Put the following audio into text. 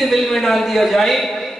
Bill में डाल दिया जाए।